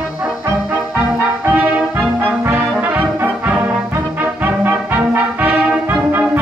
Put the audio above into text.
(no speech)